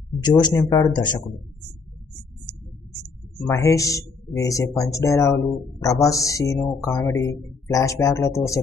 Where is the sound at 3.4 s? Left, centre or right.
Centre.